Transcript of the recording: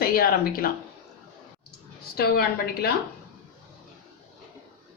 செய்ய ஆரம்பிக்கலாம். Stove on பண்ணிக்கலாம்.